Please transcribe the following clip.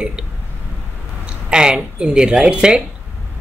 And in the right side.